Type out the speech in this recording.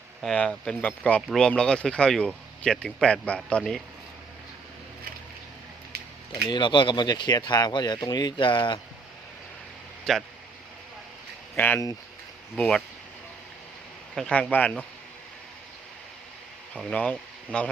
เป็นแบบกรอบรวมเราก็ซื้อเข้าอยู่7 ถึง 8 บาทตอนนี้ เราก็กำลังจะเคลียร์ทางเพราะเดี๋ยวตรงนี้จะ จัด งาน บวช ข้างๆบ้านเนาะ ของน้องน้อง